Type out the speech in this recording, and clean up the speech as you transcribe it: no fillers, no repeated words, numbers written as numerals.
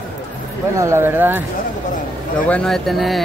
Bueno, la verdad, lo bueno es tener